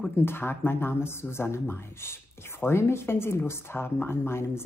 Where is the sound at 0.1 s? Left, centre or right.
Left.